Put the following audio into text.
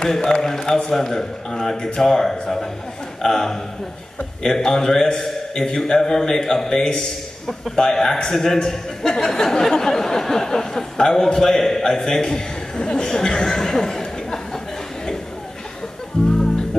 Bit of an Auslander on our guitars. Andreas, if you ever make a bass by accident, I will play it, I think.